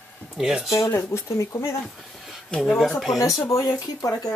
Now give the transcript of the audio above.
Yes. Espero les guste mi comida. Le vamos a poner cebolla aquí para que